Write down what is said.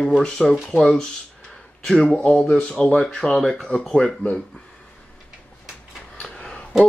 We're so close to all this electronic equipment.